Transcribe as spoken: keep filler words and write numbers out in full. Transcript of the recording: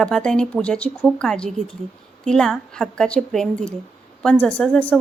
प्रभाताईने पूजाची खूप काळजी घेतली. तिला हक्काचे प्रेम दिले. पण जसं जसं.